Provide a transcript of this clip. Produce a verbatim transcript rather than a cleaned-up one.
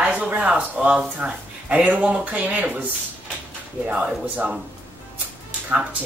Guys over the house all the time. Any other woman came in, it was, you know, it was um competition.